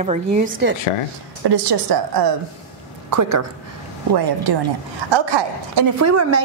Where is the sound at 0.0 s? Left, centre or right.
Centre.